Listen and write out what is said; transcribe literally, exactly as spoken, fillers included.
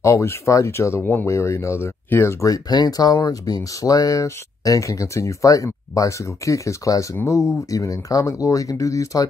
Always fight each other one way or another. He has great pain tolerance, being slashed, and can continue fighting. Bicycle kick, his classic move. Even in comic lore, he can do these type